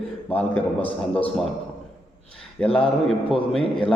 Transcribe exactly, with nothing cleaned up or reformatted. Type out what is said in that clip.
வாழ்க்கை ரொம்ப சந்தோஷமாக இருக்கும். எல்லாரும் எப்போதுமே எல்லா.